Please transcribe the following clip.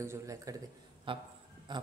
जरूर लाइक कर दें। आप।